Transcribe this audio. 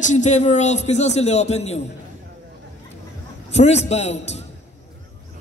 In favor of Kezhaselio Apenyo. First bout.